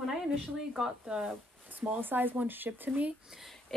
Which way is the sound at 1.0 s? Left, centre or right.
Right.